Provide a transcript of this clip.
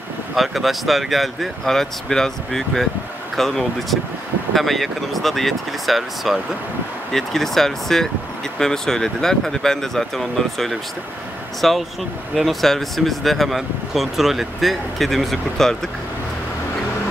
Arkadaşlar geldi. Araç biraz büyük ve kalın olduğu için hemen yakınımızda da yetkili servis vardı. Yetkili servise gitmemi söylediler. Hani ben de zaten onlara söylemiştim. Sağ olsun Renault servisimiz de hemen kontrol etti. Kedimizi kurtardık.